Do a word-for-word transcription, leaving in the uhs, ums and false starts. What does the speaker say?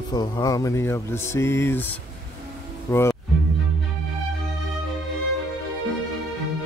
Harmony of the Seas, Royal.